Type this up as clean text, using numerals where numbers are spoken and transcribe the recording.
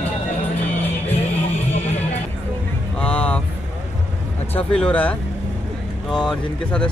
अच्छा फील हो रहा है और जिनके साथ।